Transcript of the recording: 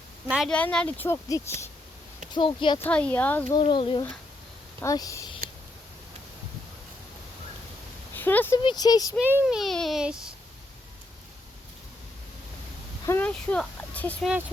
Merdivenler de çok dik. Çok yatay ya. Zor oluyor. Ay. Şurası bir çeşmeymiş. Hemen şu çeşmeyi.